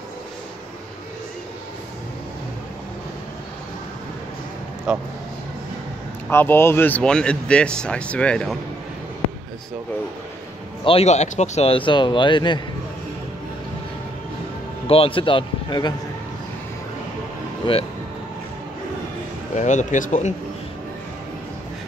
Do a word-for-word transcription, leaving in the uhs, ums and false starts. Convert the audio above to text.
Oh. I've always wanted this, I swear down. It's so good. Oh, you got Xbox, so it's alright, isn't it? Go on, sit down. Go. Wait. Wait, where the P S button?